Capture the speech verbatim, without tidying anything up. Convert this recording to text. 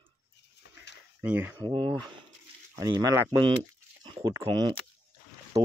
นี่โอ้ อันนี้มาลักเบิ้งขุดของ